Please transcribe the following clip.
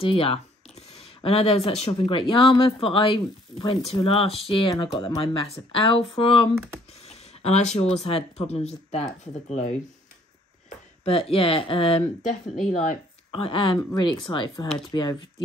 Do ya? I know there was that shop in Great Yarmouth that I went to last year and I got that my massive L from. And I actually always had problems with that for the glue. But yeah, definitely, like, I am really excited for her to be over,